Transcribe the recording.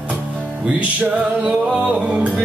We shall all.